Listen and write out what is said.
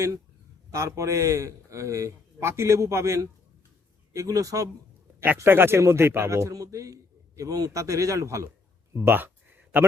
তারপরে পাতিলেবু পাবেন, এগুলো সব একটা গাছের মধ্যেই পাবো। গাছের মধ্যেই, এবং তাতে রেজাল্ট ভালো। বাহ। তার মানে।